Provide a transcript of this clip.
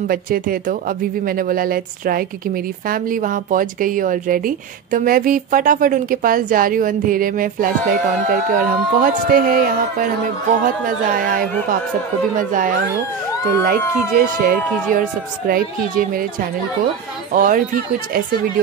बच्चे थे तो अभी भी मैंने बोला let's try, क्योंकि मेरी फैमिली वहाँ पहुँच गई है ऑलरेडी। तो मैं भी फटाफट उनके पास जा रही हूँ अंधेरे में flash light on करके, और हम पहुँचते हैं यहाँ पर। हमें बहुत मज़ा आया, I hope आप सबको भी मज़ा आया हो। तो लाइक कीजिए, शेयर कीजिए और सब्सक्राइब कीजिए मेरे चैनल को, और भी कुछ ऐसे वीडियो।